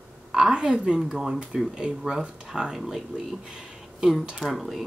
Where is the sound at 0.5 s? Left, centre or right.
Right.